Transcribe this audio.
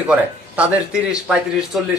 করে, তাদের 30, 35, 40।